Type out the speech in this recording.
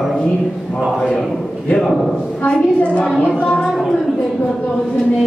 Գարեգին Մարգարյան։ Եղավ։ Հարգելի դատարան, ես առարկում եմ ձեր գործողություններին։